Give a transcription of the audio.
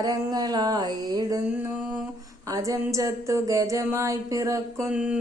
താരങ്ങളായിടുന്നു. അജം ചത്തു ഗജമായി പിറക്കുന്നു.